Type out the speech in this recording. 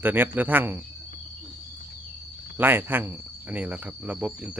เทอร์เน็ตหรือทาง ไลน์ทางอันนี้แหละครับ ระบบอินเทอร์